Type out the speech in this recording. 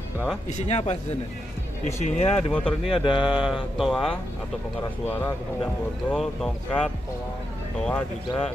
Kenapa? Isinya apa sih ini? Isinya di motor ini ada toa atau pengeras suara, kemudian borgol, tongkat, toa juga,